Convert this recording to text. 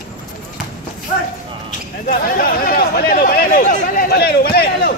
Hands up, hands up, hands up. Balik lu, balik lu. Balik lu, balik.